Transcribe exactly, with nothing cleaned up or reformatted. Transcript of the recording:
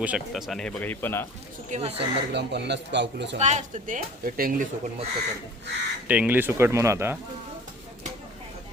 बघू शकतास. आणि हे बघा, ही पण हा. हे शंभर ग्राम पन्नास, पाव किलो शंभर. काय असतं ते? हे टेंगली सुकट मस्त करतो. टेंगली सुकट म्हणून आता.